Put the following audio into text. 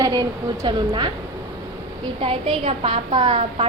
నేను కూర్చొని ఉన్నా. ఇటైతే ఇక పాప.